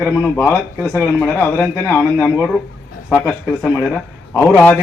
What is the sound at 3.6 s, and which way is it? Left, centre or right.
A man's voice, centre.